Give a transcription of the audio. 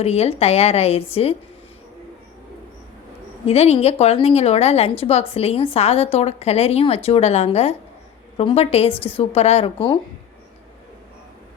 பொரியல் தயாராகிருச்சு. இதை நீங்கள் குழந்தைங்களோட லஞ்ச் பாக்ஸ்லேயும் சாதத்தோட கிளறியும் வச்சு விடலாங்க. ரொம்ப டேஸ்ட்டு சூப்பராக இருக்கும்.